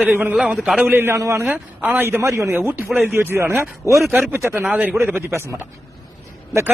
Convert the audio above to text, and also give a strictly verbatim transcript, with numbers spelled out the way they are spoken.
இவனுங்கெல்லாம் வந்து கடவுளே இல்லானுவானுங்க. ஆனா இது மாதிரி இவனுங்க ஊட்டி ஃபுல்லா எழுதி வச்சிருக்கானுங்க. ஒரு கருப்பு சட்டை நாதாரி கூட இதை பத்தி பேச மாட்டான். இந்த.